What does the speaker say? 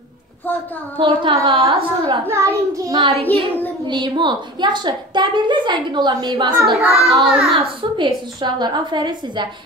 Portağal. Portağal, sonra naringi, limon. Yaxşı, dəmirlə zəngin olan meyvə hansıdır? Alma. Supersiz uşaqlar, afərin sizə.